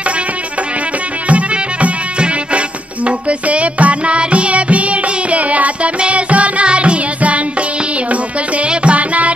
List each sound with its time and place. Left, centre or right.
1.3 s music: right
8.6 s music: right